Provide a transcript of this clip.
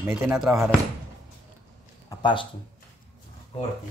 Meten a trabajar a pasto. Corte.